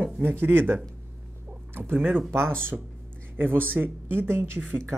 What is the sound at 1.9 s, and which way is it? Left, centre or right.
Speech, right.